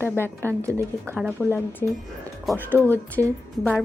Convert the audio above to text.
Bag টানছে দেখে খারাপও লাগছে, কষ্টও হচ্ছে।